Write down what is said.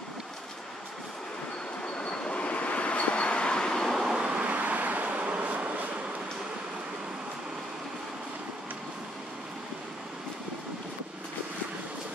(no speech)